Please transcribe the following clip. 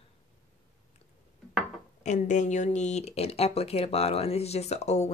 And then you'll need an applicator bottle, and this is just an old one.